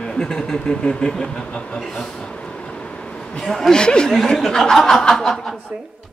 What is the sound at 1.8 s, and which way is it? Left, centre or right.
Speech, centre.